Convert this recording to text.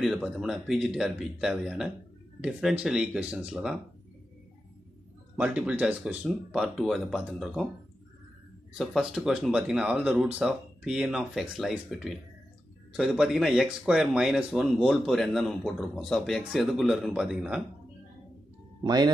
வீடியோவில் பார்த்தோம்னா பிஜிடிஆர்பி தேவையான டிஃப்ரென்ஷியல் ஈக்குவேஷன்ஸில் தான் multiple choice question part 2 அதை பார்த்துட்டு இருக்கோம். So first question பார்த்தீங்கன்னா, all the roots of Pn of x lies between. So இது பார்த்தீங்கன்னா x square minus 1 whole power n தான் நம்ம போட்டிருப்போம். ஸோ அப்போ எக்ஸ் எதுக்குள்ளே இருக்குன்னு பார்த்தீங்கன்னா மைனஸ்.